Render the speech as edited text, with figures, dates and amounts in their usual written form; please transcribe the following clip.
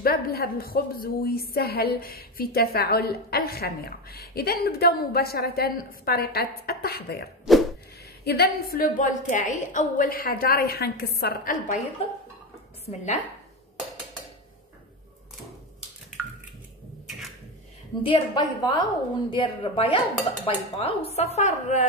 شباب لهذا الخبز ويسهل في تفاعل الخميره. إذا نبداو مباشرة في طريقه التحضير. إذا في le bol تاعي أول حاجة رايحة نكسر البيض. بسم الله. ندير بيضة وندير بياض بيضة وصفار.